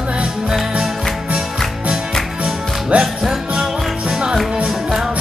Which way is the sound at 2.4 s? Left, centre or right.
Right.